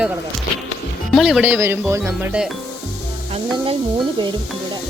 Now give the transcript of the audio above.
നമ്മളിവിടെ വരുമ്പോൾ നമ്മുടെ അംഗങ്ങൾ 3 പേരും ഇവിടെ.